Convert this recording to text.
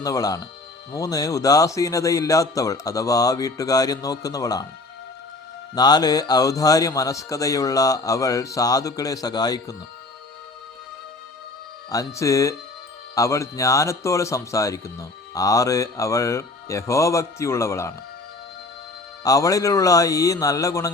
ന്നവളാണ്. 3, ഉദാസീനതയില്ലാത്തവൾ അഥവാ വീട്ടുകാര്യം നോക്കുന്നവളാണ്. 4, ഔദാര്യ മനസ്കതയുള്ള അവൾ സാധുക്കളെ സഹായിക്കുന്നു. 5, അവൾ ജ്ഞാനത്തോടെ സംസാരിക്കുന്നു. 6, അവൾ യഹോഭക്തിയുള്ളവളാണ്. അവളിലുള്ള ഈ നല്ല ഗുണ.